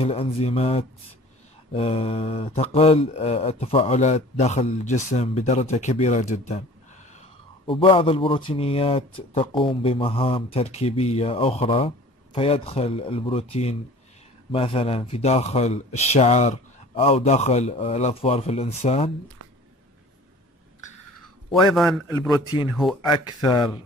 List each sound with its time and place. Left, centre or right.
0.0 s a man's voice: centre
7.6 s a man's voice: centre
21.7 s a man's voice: centre
23.0 s a man's voice: centre